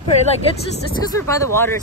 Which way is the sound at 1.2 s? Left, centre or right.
Centre.